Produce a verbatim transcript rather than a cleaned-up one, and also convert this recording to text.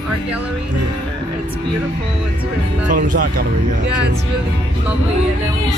Art gallery there. It's beautiful. It's really nice. Fulham's Art Gallery, yeah. sure. Yeah, It's really lovely. And then we